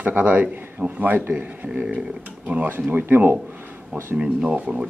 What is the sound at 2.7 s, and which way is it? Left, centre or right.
Speech, right.